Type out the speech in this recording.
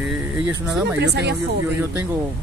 Ella es una dama y yo tengo.